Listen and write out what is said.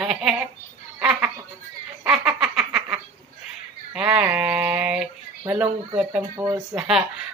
Hi! Malungkot ang pusa.